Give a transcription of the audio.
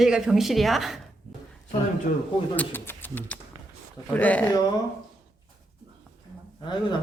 여기가 병실이야? 사장님 저 고개 돌리시고. 자, 그래. 잘 가세요. 아이고.